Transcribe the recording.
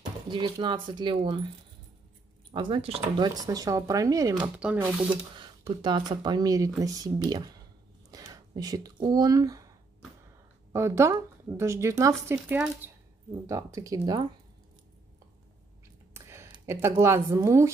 19 ли он? А знаете что? Давайте сначала промерим, а потом я его буду пытаться померить на себе. Значит, он... Да, даже 19,5. Да, таки да. Это глаз мухи.